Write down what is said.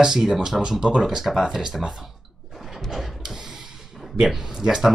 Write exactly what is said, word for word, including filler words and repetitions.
Y demostramos un poco lo que es capaz de hacer este mazo. Bien, ya estamos.